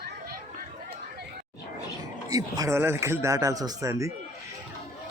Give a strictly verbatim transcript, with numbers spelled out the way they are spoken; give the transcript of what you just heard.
ఈ పడవలకి వెళ్ళి దాటాల్సి వస్తుంది.